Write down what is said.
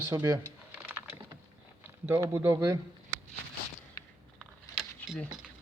Sobie do obudowy, czyli